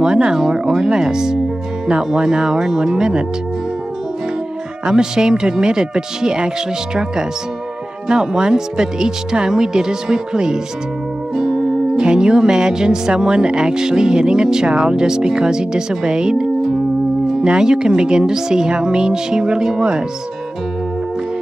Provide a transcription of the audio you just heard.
1 hour or less, not 1 hour and 1 minute. I'm ashamed to admit it, but she actually struck us. Not once, but each time we did as we pleased. Can you imagine someone actually hitting a child just because he disobeyed? Now you can begin to see how mean she really was.